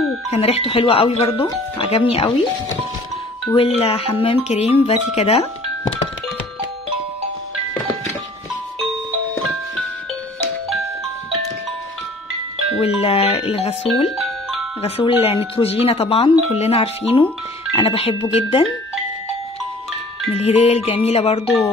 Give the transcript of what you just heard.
وكان ريحته حلوة قوي برضو، عجبني قوي. والحمام كريم فاتيكا ده. والغسول، غسول نيتروجينا طبعا كلنا عارفينه، أنا بحبه جدا، من الهدية الجميلة برضو.